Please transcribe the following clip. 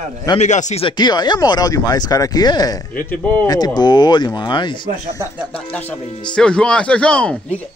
Meu amigo Assis aqui, ó. E é moral demais, cara. Aqui é... Gente boa. Gente boa demais. Seu João, seu João. Liga.